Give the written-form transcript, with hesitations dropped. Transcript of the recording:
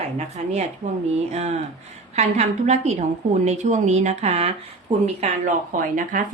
นะคะเนี่ยช่วงนี้ การทำธุรกิจของคุณในช่วงนี้นะคะ คุณมีการรอคอยนะคะ